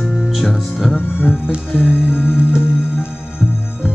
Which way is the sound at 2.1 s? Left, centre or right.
Left.